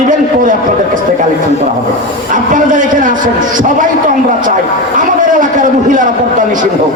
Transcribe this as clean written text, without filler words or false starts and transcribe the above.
দিবেন, পরে আপনাদের কাছ থেকে কালেকশন করা হবে। আপনারা যারা এখানে আসেন সবাই তো আমরা চাই আমাদের এলাকার মহিলারা পর্দানিশীন হোক।